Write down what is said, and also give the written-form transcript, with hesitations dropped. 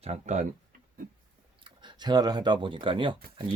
잠깐 생활을 하다 보니까요. 한